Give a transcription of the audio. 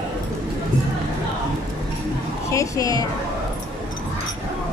谢谢。